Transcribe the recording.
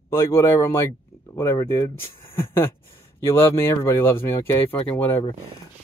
Like, whatever. I'm like, whatever, dude. You love me, everybody loves me, okay? Fucking whatever.